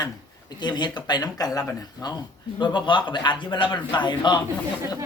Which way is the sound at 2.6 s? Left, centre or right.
Left.